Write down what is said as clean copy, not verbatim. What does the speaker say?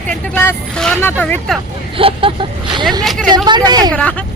10th class సువర్ణతో with. చెప్పండి.